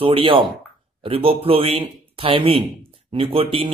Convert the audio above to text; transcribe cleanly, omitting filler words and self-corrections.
Sodium, riboflavin, thiamine, nicotine.